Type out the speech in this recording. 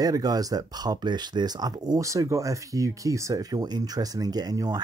They're the guys that published this. I've also got a few keys, so if you're interested in getting your